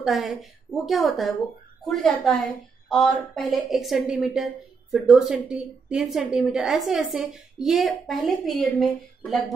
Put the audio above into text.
होता है वो क्या होता है, वो खुल जाता है और पहले 1 सेंटीमीटर, फिर 2 सेंटी, 3 सेंटीमीटर, ऐसे ऐसे ये पहले पीरियड में लगभग।